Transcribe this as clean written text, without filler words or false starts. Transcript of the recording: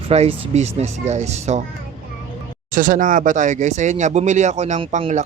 Fries business, guys. So saan na nga ba tayo, guys? Ayan nga, bumili ako ng panglock.